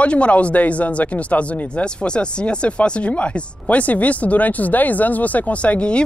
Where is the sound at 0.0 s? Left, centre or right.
Left.